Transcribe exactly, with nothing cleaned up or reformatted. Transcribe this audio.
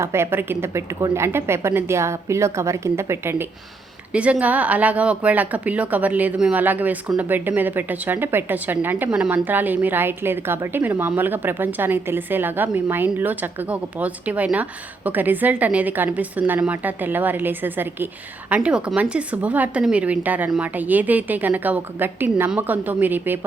ఆ పేపర్ కింద పెట్టుకోండి. అంటే పేపర్ని పిల్లో కవర్ కింద పెట్టండి. నిజంగా అలాగా ఒకవేళ అక్క పిల్లో కవర్ లేదు, మేము అలాగే వేసుకున్న బెడ్ మీద పెట్టొచ్చు అంటే పెట్టొచ్చు అండి. అంటే మన మంత్రాలు ఏమీ రాయట్లేదు కాబట్టి మీరు మామూలుగా ప్రపంచానికి తెలిసేలాగా మీ మైండ్లో చక్కగా ఒక పాజిటివ్ అయిన ఒక రిజల్ట్ అనేది కనిపిస్తుందన్నమాట తెల్లవారి లేసేసరికి. అంటే ఒక మంచి శుభవార్తను మీరు వింటారనమాట. ఏదైతే కనుక ఒక గట్టి నమ్మకంతో మీరు ఈ పేపర్.